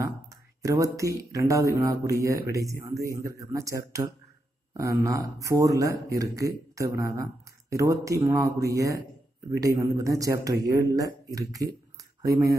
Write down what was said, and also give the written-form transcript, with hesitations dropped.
22வது வினாக்குரிய விடை வந்து எங்கே இருக்குது அப்படின்னா சாப்டர் 4ல் இருக்குது. இந்த வினா தான். 23வதுக்குரிய விடை வந்து பார்த்திங்கன்னா சாப்டர் 7ல் இருக்குது. அதேமாதிரி.